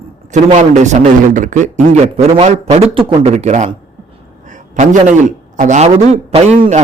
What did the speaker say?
திருமாலுடைய சன்னதிகள் இருக்கு. இங்கே பெருமாள் படுத்து கொண்டிருக்கிறான் பஞ்சனையில், அதாவது.